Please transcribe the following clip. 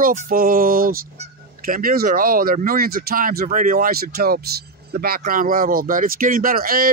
Fools. Ken Buesseler, oh, there are millions of times of radioisotopes, the background level, but it's getting better.